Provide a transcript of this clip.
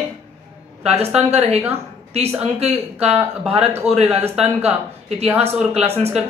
राजस्थान का रहेगा। 30 अंक का भारत और राजस्थान का इतिहास और कला संस्कृति।